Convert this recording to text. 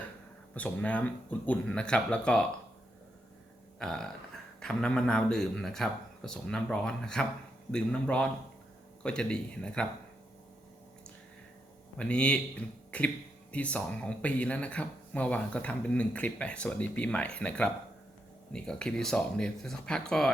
ผสมน้ำอุ่นๆนะครับ แล้วก็ ทำน้ำมะนาวดื่มนะครับ ผสมน้ำร้อนนะครับ ดื่มน้ำร้อน ก็จะดีนะครับ วันนี้เป็นคลิปที่ 2 ของปีแล้วนะครับ เมื่อวานก็ทำเป็น 1 คลิปไปสวัสดีปีใหม่นะครับ นี่ก็คลิปที่2เนี่ยสักพักก็